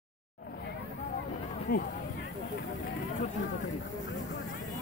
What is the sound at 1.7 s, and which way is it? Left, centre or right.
Speech, left.